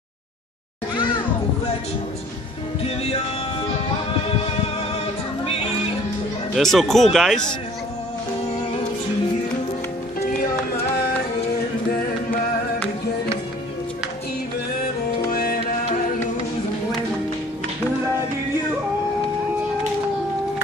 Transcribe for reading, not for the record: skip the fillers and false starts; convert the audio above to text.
Imperfections. Give your all to me. They're so cool, guys. You're my end and my beginning. Even when I lose, I'm winning. 'Cause I give you all.